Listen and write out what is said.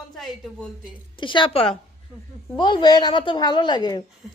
চাই তো বলতে। তিশাপা বলবেন, আমার তো ভালো লাগে।